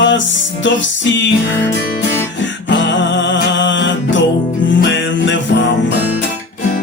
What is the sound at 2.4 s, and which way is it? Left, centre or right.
Music, left.